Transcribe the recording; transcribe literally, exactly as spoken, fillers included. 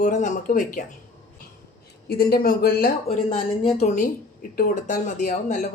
നമുക്ക് വയ്ക്കാം. ഇതിന്റെ മുകളിൽ ഒരു നനഞ്ഞ തുണി ഇട്ട് കൊടുത്താൽ മതിയാവും. നല്ല.